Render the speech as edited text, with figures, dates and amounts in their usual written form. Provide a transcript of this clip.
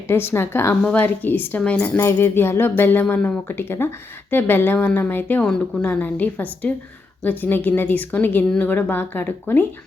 పెట్టేసినాక అమ్మవారికి ఇష్టమైన నైవేద్యాల్లో బెల్లం అన్నం ఒకటి కదా, అయితే బెల్లం అన్నం అయితే వండుకున్నానండి. ఫస్ట్ ఒక చిన్న గిన్నె తీసుకొని గిన్నెను కూడా బాగా కడుక్కొని.